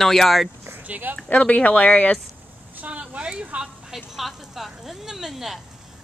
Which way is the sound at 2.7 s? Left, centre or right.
Right.